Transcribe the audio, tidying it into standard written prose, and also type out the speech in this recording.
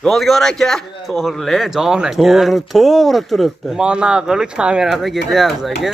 Yodgor aka, to'g'ri, jon aka. To'g'ri, to'g'ri turibdi. Mana qilib kamerada ketyapmiz aka.